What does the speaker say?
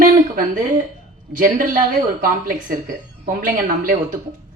உமனுக்கு வந்து ஜென்ரலாகவே ஒரு காம்ப்ளெக்ஸ் இருக்குது. பொம்பளைங்க நம்மளே ஒத்துப்போம்.